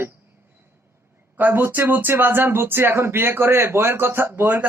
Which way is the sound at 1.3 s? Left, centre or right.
Right.